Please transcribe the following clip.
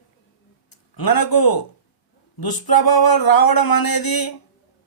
మనకు దుష్ప్రభావాలు రావడం అనేది.